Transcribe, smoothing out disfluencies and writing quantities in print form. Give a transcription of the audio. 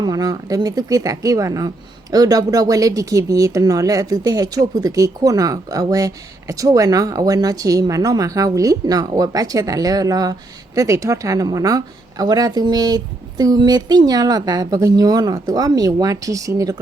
မ့ၢ်နီၤ တမ့ၢ်သူၣ်က့သးက့ဘၣ်နီၤ. ဒီပုၢ်ဒီဝဲၢ်လၢ DKBA တနီၤလၢအသုသ့ၣ်ဟဲဆိၣ်ဖုသုးက့ခိၣ်နီၤ အဝဲအဆိၣ်ဝဲနီၤ အဝဲနီၢ်ဆံးမၤနီၣ်မၤဃါဝံၤလံနီၤ အဝဲဘၣ်ဆဲးသးလၢလီၤ သ့ၣ်သ့ၣ်ထီၣ်ထါန့ၣ်မ့ၢ်နီၤ. အဝဲဒၣ်သုမ့ၢ်သ့ၣ်ညါလိာ်သးပကညီနီၤ သုအီၣ်မ့ၤဝါထံဆံန့ၣ်တကြ